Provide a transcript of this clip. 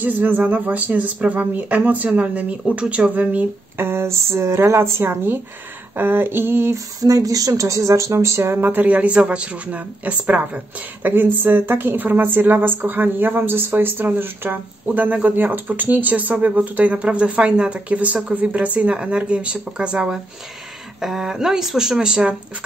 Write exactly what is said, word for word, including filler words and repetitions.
Związana właśnie ze sprawami emocjonalnymi, uczuciowymi, z relacjami i w najbliższym czasie zaczną się materializować różne sprawy. Tak więc takie informacje dla Was, kochani. Ja Wam ze swojej strony życzę udanego dnia. Odpocznijcie sobie, bo tutaj naprawdę fajne, takie wysokowibracyjne energie mi się pokazały. No i słyszymy się w